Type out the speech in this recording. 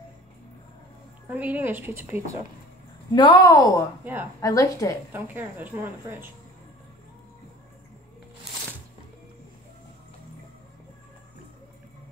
I'm eating this piece of pizza. No! Yeah. I licked it. Don't care. There's more in the fridge.